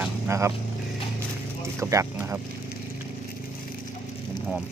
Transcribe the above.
นะครับ ติดกับดักนะครับ หอมๆ